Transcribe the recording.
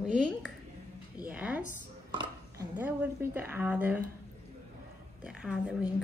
Wing, yes, and there will be the other wing.